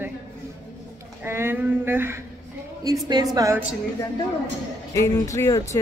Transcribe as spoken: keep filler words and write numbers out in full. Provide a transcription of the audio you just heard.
And ఈ space బాగా వచ్చింది. ఇదంటే ఎంట్రీ వచ్చే.